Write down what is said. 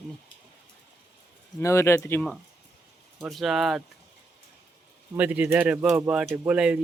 નવરાત્રિમાં વરસાદ મધરી ધારે બહ બાટે બોલાવી.